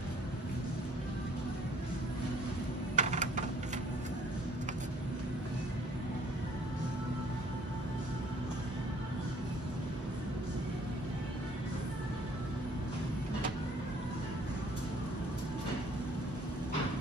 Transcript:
(no speech)